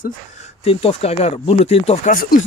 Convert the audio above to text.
Тентовка, agar buni тентовка si.